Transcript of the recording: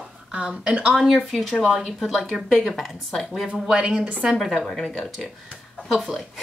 And on your future log, you put like your big events. Like we have a wedding in December that we're gonna go to, hopefully.